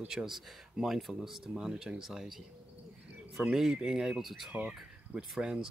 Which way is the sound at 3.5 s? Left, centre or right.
Centre.